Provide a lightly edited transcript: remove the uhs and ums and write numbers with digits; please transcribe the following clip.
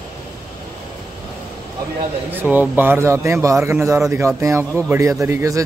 सो अब बाहर जाते हैं, बाहर का नज़ारा दिखाते हैं आपको बढ़िया तरीके से।